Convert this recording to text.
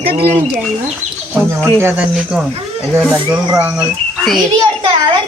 கொஞ்சம் ஒட்டியாக தான் நிற்கணும். இதெல்லாம் சொல்கிறாங்க. சரி.